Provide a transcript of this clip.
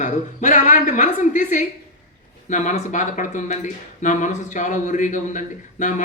మరి అలాంటి మనసును తీసి, నా మనసు బాధపడుతుందండి, నా మనసు చాలా వర్రీగా ఉందండి, నా